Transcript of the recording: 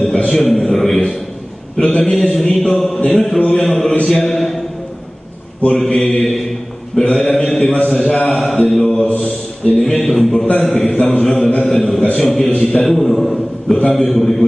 Educación en Entre Ríos. Pero también es un hito de nuestro gobierno provincial porque verdaderamente, más allá de los elementos importantes que estamos llevando adelante en la educación, quiero citar uno, los cambios curriculares.